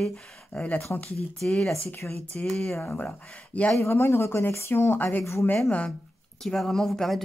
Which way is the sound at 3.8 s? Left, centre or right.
Left.